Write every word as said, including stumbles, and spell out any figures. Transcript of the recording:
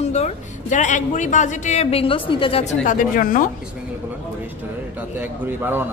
সুন্দর, যারা এক ভরি বাজেটে বেঙ্গলস নিতে যাচ্ছেন তাদের জন্য। পিস বেঙ্গল গুলো ভরি স্টাইলের, এটাতে এক ভরি বারো আনা।